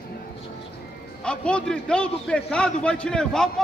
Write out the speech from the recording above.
A podridão do pecado vai te levar para